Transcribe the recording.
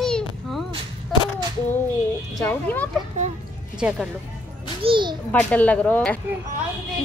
हाँ ओ जाओगी वहाँ पे? जय कर लो, बड़ा डर लग रहा है।